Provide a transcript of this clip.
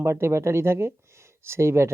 বাটে ব্যাটারি থাকে, সেই ব্যাটারি।